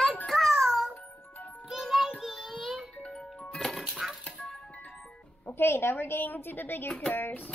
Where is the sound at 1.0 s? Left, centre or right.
Left.